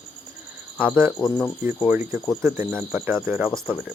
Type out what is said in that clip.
അത് ഒന്നും ഈ കോഴിക്ക് കൊത്തി തിന്നാൻ പറ്റാത്ത ഒരവസ്ഥ വരും.